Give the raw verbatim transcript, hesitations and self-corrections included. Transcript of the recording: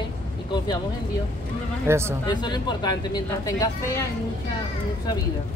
Y confiamos en Dios. Eso. Eso es lo importante. Mientras tenga fe hay mucha, mucha vida.